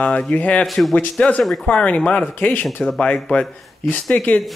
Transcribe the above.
You have to, which doesn't require any modification to the bike, but you stick it.